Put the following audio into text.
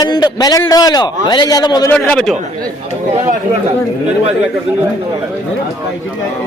വില ഉണ്ടല്ലോ, വില ഇല്ലാതെ മുതലോട്ടിടാൻ പറ്റുമോ?